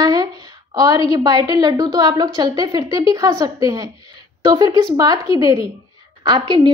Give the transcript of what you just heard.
है। और ये बायोटिन लड्डू तो आप लोग चलते फिरते भी खा सकते हैं, तो फिर किस बात की देरी। आपके।